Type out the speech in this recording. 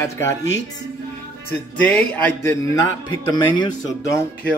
Got Eats. Today I did not pick the menu, so don't kill.